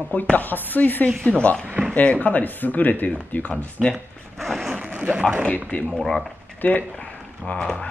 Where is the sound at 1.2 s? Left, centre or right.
Left.